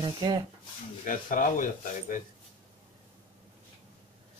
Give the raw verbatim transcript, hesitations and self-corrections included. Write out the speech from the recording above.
क्या? गैस खराब हो जाता है गैस।